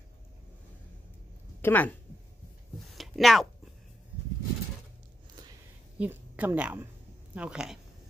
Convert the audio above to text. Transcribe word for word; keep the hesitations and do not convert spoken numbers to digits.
Come on. Now. You come down. Okay.